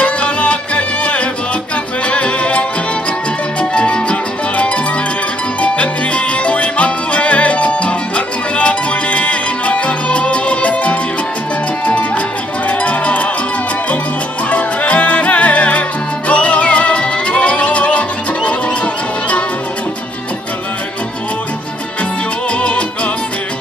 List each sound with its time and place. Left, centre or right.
0.0 s music: left
3.7 s music: left
12.6 s music: left
14.5 s music: left
22.5 s music: left